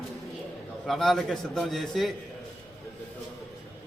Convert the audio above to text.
ప్రణాళిక సిద్ధం చేసి.